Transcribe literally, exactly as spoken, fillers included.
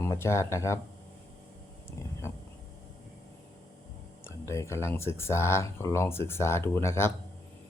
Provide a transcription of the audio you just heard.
รรมชาตินะครับ นี่ครับ ท่านใดกำลังศึกษาก็ลองศึกษาดูนะครับ